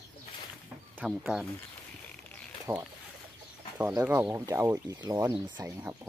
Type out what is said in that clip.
ทำการถอดแล้วก็ผมจะเอาอีกล้อหนึ่งใส่ครับ